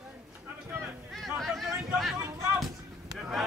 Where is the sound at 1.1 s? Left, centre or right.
Centre.